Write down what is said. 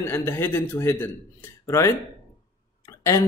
And the hidden to hidden, right? And